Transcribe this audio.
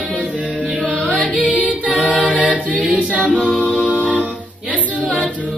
Ni wowe gitare twishamo, Yesu.